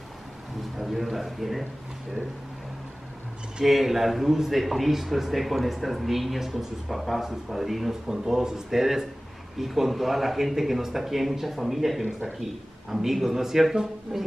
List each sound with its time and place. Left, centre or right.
0.9 s speech: centre
3.6 s speech: centre
14.1 s speech: right